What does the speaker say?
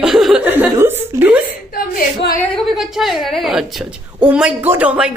Loose loose. तो मेरे को आ गया, देखो मेरे को अच्छा लग रहा है। अच्छा। Oh my God, oh my.